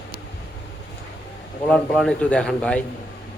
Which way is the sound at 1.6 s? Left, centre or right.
Centre.